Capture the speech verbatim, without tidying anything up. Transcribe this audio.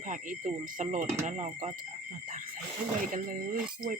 ผักอีตู่สลดแล้วเราก็จะมาตักใส่ถ้วยกันเลยถ้วย